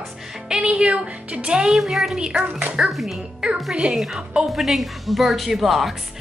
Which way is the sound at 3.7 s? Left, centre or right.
Centre.